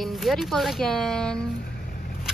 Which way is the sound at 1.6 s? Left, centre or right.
Left.